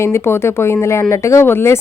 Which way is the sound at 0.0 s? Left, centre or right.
Left.